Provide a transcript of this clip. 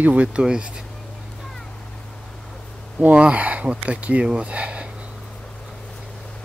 Ивы, то есть. О, вот такие вот.